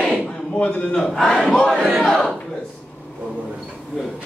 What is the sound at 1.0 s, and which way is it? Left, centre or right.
Battle cry, centre.